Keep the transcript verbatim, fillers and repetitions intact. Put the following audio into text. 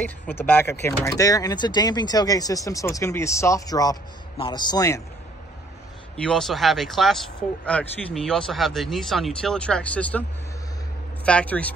With the backup camera right there, and it's a damping tailgate system, so it's gonna be a soft drop, not a slam. You also have a class four, uh, excuse me, you also have the Nissan UtiliTrak system, factory.